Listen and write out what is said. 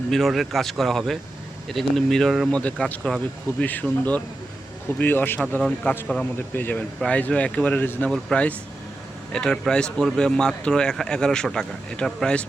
মিররের কাজ করা হবে। এটা কিন্তু মিররের মধ্যে কাজ করা হবে, খুবই সুন্দর, খুবই অসাধারণ কাজ করার মধ্যে পেয়ে যাবেন। প্রাইসও একেবারে রিজনেবল প্রাইস। এটার প্রাইস পড়বে মাত্র 1100 টাকা। এটার প্রাইস।